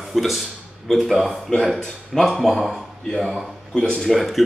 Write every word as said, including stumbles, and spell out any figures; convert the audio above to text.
Kuidas võtta lõhelt nahk maha ja kuidas siis lõhet.